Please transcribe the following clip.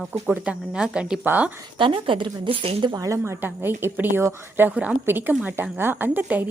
கொடுத்தாங்கன்னா கண்டிப்பாக தனா கதிர் வந்து சேர்ந்து வாழ மாட்டாங்க. எப்படியோ ரகுராம் பிரிக்க மாட்டாங்க. அந்த.